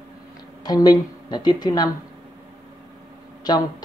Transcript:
Thanh Minh là tiết thứ năm trong.